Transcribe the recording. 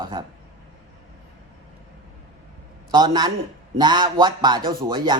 ครับ ตอนนั้นนะวัดป่าเจ้าสัวยัง